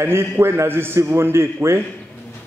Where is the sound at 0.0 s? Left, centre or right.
Right.